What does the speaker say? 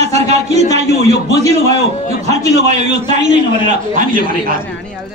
सरकार किन चाहियो, यो बोझिलो भयो, यो खर्चिलो भयो, यो चाहिँदैन भनेर हामीले भनेका छौँ।